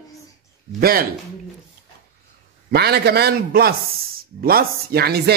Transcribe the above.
Bell. معانا كمان plus، plus يعني زائد.